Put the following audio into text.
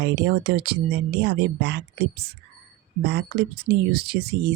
Idea అయితే వచ్చిందండి. అవి back clips. Back క్లిప్స్ని use చేసి.